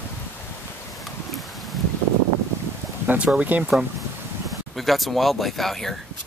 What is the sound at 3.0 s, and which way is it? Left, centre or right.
Speech, centre.